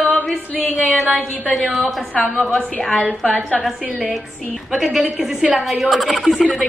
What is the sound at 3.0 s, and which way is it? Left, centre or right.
Speech, left.